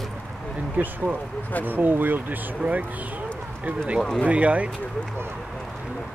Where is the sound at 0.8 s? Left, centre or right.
Right.